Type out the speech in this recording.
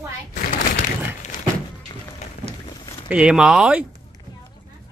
Cái gì mỏi?